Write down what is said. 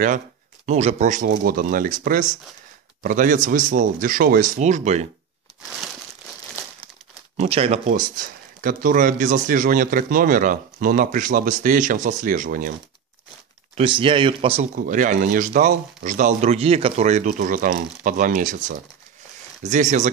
Ну, уже прошлого года на AliExpress. Продавец выслал дешевой службой, ну, China Post, которая без отслеживания трек-номера, но она пришла быстрее, чем с отслеживанием. То есть я ее посылку реально не ждал, ждал другие, которые идут уже там по 2 месяца. Здесь я